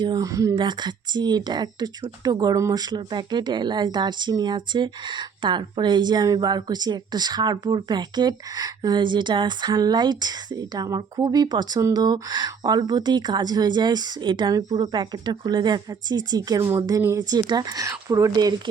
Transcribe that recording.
দেখাচ্ছি, এটা একটা ছোট্ট গরম মশলার প্যাকেট, এলাচ দারচিনি আছে। তারপরে এই যে আমি বার করছি একটা সার্ফোর প্যাকেট, যেটা সানলাইট, এটা আমার খুবই পছন্দ, অল্পতেই কাজ হয়ে যায়। এটা আমি পুরো প্যাকেটটা খুলে দেখাচ্ছি, চিকের মধ্যে নিয়েছি, এটা পুরো 1.5।